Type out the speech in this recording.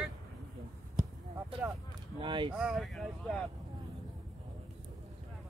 Pop it up. Nice. All right, nice job.